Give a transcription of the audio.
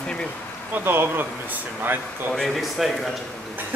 Pa dobro, mislim, ajde to. Povredi sve igrače.